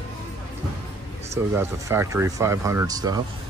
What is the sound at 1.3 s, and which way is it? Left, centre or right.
Speech, centre.